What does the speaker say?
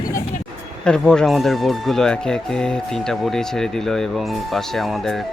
এরপর আমাদের বোটগুলো একে একে তিনটা বোটই ছেড়ে দিল এবং পাশে আমাদের।